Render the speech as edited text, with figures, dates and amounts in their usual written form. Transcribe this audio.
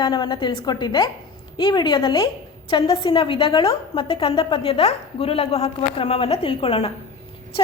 ವಿಧಾನವನ್ನು ತಿಳಿಸ್ಕೊಟ್ಟಿದ್ದೆ. ಈ ವಿಡಿಯೋದಲ್ಲಿ ಛಂದಸ್ಸಿನ ವಿಧಗಳು ಮತ್ತು ಕಂದಪದ್ಯದ ಗುರುಲಘು ಹಾಕುವ ಕ್ರಮವನ್ನು ತಿಳ್ಕೊಳ್ಳೋಣ.